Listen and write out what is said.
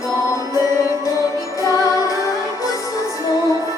Wolny błogi kraj, błysknął znów.